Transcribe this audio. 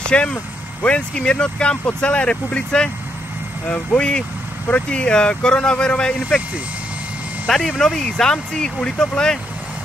Všem vojenským jednotkám po celé republice v boji proti koronavirové infekci. Tady v Nových Zámcích u Litovle.